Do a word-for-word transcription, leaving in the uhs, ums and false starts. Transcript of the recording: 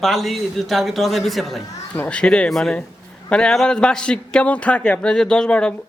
পালি টার্গেট হওয়া যায় বেঁচে ফেলাই। সেরে মানে মানে অ্যাভারেজ বার্ষিক কেমন থাকে আপনার যে দশ বারোটা?